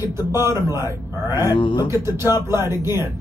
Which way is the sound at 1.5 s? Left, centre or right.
Left.